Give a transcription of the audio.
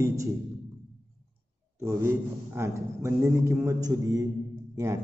છે. તો હવે 8, બંનેની કિંમત શોધીએ. એ 8.